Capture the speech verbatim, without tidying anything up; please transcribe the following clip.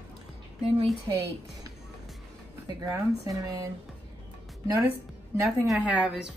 Then we take the ground cinnamon. Notice nothing I have is